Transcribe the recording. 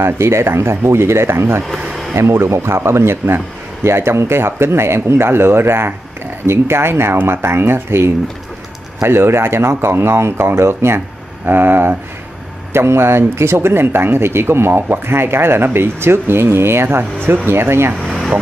Chỉ để tặng thôi, mua gì chỉ để tặng thôi. Em mua được một hộp ở bên Nhật nè. Và trong cái hộp kính này em cũng đã lựa ra những cái nào mà tặng thì phải lựa ra cho nó còn ngon còn được nha. Trong cái số kính em tặng thì chỉ có một hoặc hai cái là nó bị xước nhẹ nhẹ thôi, xước nhẹ thôi nha. Còn